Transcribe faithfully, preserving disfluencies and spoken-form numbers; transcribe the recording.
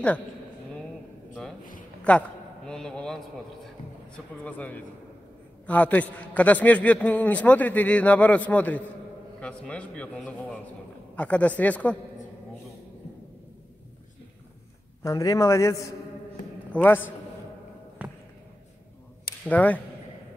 Видно? Ну, да. Как? Ну, он на волан смотрит. Все по глазам видно. А, то есть, когда смеш бьет, не смотрит или наоборот смотрит? Когда смеш бьет, он на волан смотрит. А когда срезку? В угол. Андрей молодец. У вас? Давай.